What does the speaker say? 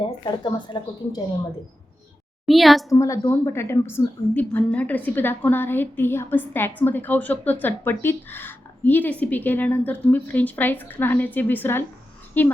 तडका मसाला cooking चॅनलमध्ये. मी आज तुम्हाला दोन बटाट्यांपासून अगदी भन्नाट रेसिपी दाखवणार आहे. तीही आपण स्नॅक्समध्ये खाऊ शकतो चटपटीत. ही रेसिपी केल्यानंतर तुम्ही फ्रेंच फ्राईज खाण्याचे विसराल. ही.